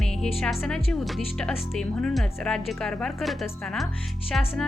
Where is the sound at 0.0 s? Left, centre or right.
Centre.